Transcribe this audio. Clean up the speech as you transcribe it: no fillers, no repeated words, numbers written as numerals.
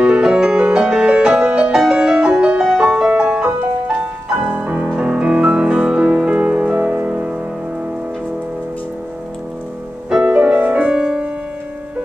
(no speech)